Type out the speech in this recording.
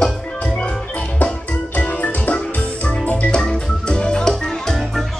(no speech)